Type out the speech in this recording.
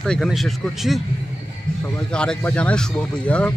এখানে শেষ করছি। সবাইকে আরেকবার জানাই শুভ বিজয়া।